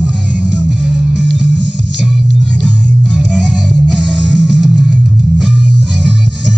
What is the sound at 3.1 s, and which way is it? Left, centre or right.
Music, right.